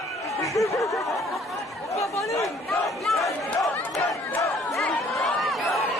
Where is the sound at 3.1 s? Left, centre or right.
Left.